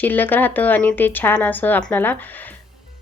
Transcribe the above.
शिल्लक राहतं आणि ते छान असं आपल्याला.